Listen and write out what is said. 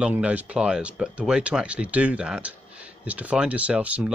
Longnose pliers, but the way to actually do that is to find yourself some